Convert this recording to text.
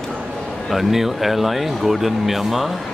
A new airline, Golden Myanmar.